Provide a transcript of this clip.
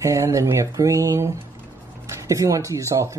And then we have green. If you want to use all